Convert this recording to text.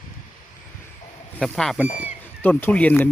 สภาพมันต้นทุเรียนเลย